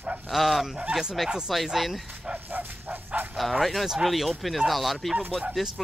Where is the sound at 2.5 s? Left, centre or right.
Right.